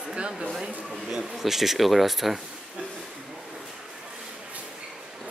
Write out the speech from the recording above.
Richtig irre das Teil.